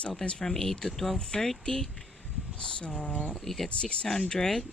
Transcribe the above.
Opens from 8 to 12:30. So you get 600.